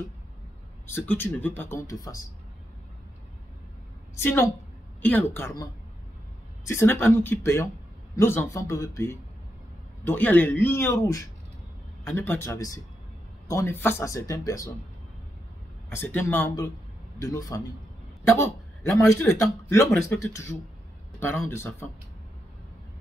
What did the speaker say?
Ce que tu ne veux pas qu'on te fasse. Sinon, il y a le karma. Si ce n'est pas nous qui payons, nos enfants peuvent payer. Donc, il y a les lignes rouges à ne pas traverser quand on est face à certaines personnes, à certains membres de nos familles. D'abord, la majorité des temps, l'homme respecte toujours les parents de sa femme.